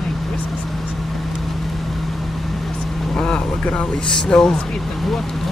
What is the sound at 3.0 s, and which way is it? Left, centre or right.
Vehicle, centre.